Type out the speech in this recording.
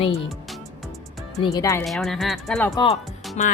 นี่ก็ได้แล้วนะฮะ แล้วเราก็มา